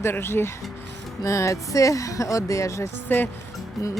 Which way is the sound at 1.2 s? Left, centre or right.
Left.